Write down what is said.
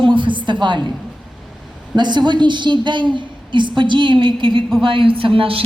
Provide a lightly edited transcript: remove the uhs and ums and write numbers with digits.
Фестивалі. На сьогоднішній день із подіями, які відбуваються в нашій